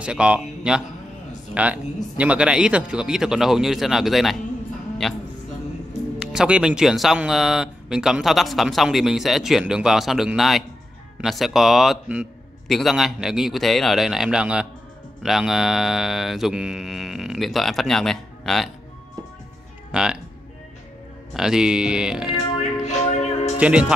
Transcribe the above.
Sẽ có nhá. Đấy. Nhưng mà cái này ít thôi, trường hợp ít thôi, còn đâu hầu như sẽ là cái dây này nhá. Sau khi mình chuyển xong, mình cắm thao tác cắm xong thì mình sẽ chuyển đường vào sang đường line là sẽ có tiếng ra ngay. Đấy, như thế là ở đây là em đang dùng điện thoại em phát nhạc này. Đấy. Đấy. Đấy, thì trên điện thoại.